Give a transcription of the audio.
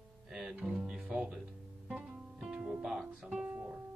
And he folded into a box on the floor.